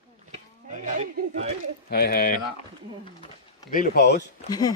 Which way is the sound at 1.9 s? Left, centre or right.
Left.